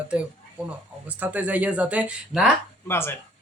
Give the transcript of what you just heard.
যাতে কোনো অবস্থাতে যাইয়া যাতে না বাজে।